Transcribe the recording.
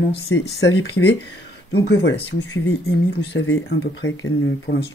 C'est sa vie privée. Donc voilà, si vous suivez Amy, vous savez à peu près qu'elle, pour l'instant,